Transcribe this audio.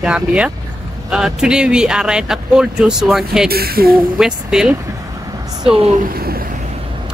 Gambia. Today we are right at Old Jeshwang heading to Westfield. So.